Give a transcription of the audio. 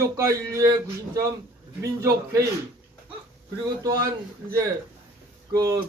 민족과 인류의 구심점 민족회의, 그리고 또한 이제 그